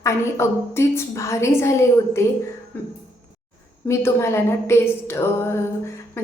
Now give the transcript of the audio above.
आणि अगदीच भारी झाले होते. मी तुम्हाला ना टेस्ट.